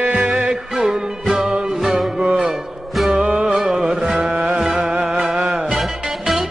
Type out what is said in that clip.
Έχουν το λόγο τώρα.